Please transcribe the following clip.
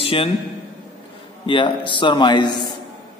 या सरमाइज।